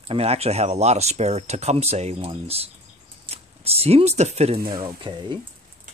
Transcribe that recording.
I mean, I actually have a lot of spare Tecumseh ones. It seems to fit in there okay.